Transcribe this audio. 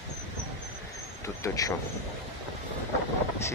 Tutto ciò.